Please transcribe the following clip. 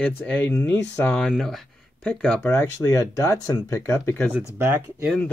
It's a Nissan pickup, or actually a Datsun pickup, because it's back in